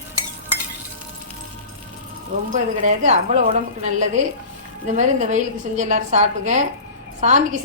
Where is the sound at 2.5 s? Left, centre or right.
Right.